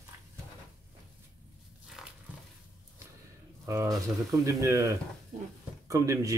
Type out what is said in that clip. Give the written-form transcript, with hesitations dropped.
Voilà, ça fait comme des.